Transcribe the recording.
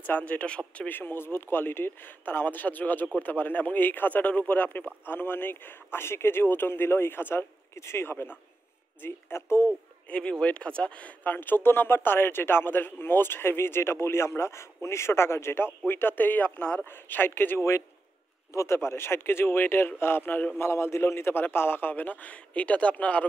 চান যেটা সবচেয়ে বেশি মজবুত কোয়ালিটির, তারা আমাদের সাথে যোগাযোগ করতে পারেন। এবং এই খাঁচাটার উপরে আপনি আনুমানিক 80 কেজি ওজন দিলেও এই খাঁচার কিছুই হবে না। জি, এত হেভি ওয়েট খাঁচা। কারণ 14 নম্বর তারের যেটা আমাদের মোস্ট হেভি যেটা বলি আমরা 1900 টাকার যেটা, ওইটাতেই আপনার 60 কেজি ওয়েট ধরতে পারে। 60 কেজি ওয়েটের আপনার মালামাল দিলেও নিতে পারে, পা বাঁকা হবে না। এইটাতে আপনার আরও।